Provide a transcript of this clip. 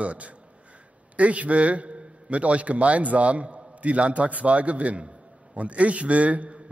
Wird. Ich will mit euch gemeinsam die Landtagswahl gewinnen. Und ich will